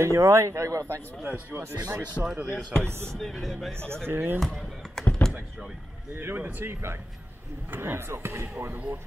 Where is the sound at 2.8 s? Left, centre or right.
Right.